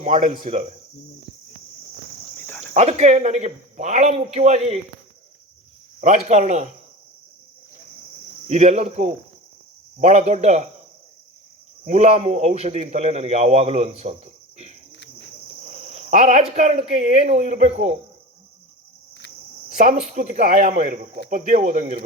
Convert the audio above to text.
Models ಇದ್ದಾವೆ. ಅದಕ್ಕೆ ನನಗೆ ಬಹಳ ಮುಖ್ಯವಾಗಿ ರಾಜಕಾರಣ ಇದೆಲ್ಲದಕ್ಕೂ ಬಹಳ ದೊಡ್ಡ ಮುಲಾಮು, ಔಷಧಿ ಅಂತಲೇ ನನಗೆ ಯಾವಾಗಲೂ ಅನಿಸುವಂಥದ್ದು. ಆ ರಾಜಕಾರಣಕ್ಕೆ ಏನು ಇರಬೇಕು? ಸಾಂಸ್ಕೃತಿಕ ಆಯಾಮ ಇರಬೇಕು, ಪದ್ಯ ಓದಂಗಿರ್ಬೇಕು.